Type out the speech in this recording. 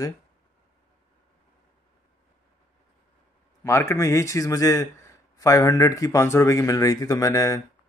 market में यही चीज़ मुझे 500 की, 500 रुपये की मिल रही थी, तो मैंने